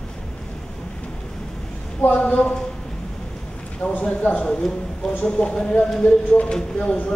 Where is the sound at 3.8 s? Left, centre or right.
Left.